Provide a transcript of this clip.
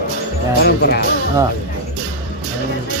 परम्परा। अनि।